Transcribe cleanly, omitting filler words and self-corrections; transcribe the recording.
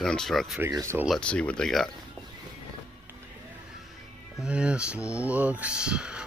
Construct figure, so let's see what they got. This looks